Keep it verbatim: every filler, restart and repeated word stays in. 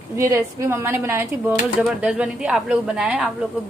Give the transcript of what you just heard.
ये रेसिपी मम्मा ने बनाई थी, बहुत ज़बरदस्त बनी थी। आप लोग बनाएं, आप लोग को।